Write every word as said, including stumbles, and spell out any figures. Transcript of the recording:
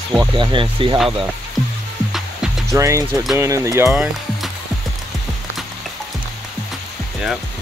Let's walk out here and see how the drains are doing in the yard. Yep.